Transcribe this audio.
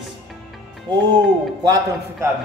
ou 4 amplificadores.